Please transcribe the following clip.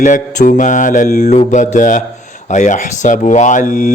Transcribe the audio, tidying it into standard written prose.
അഹ്ലക്തു മാലൽ ലുബദ അയഹ്സബു.